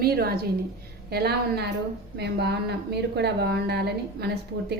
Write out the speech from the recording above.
మీ రాజీని. ఎలా ఉన్నారు? మేము బాగున్నాం. మీరు కూడా బాగుండాలని మనస్ఫూర్తిగా.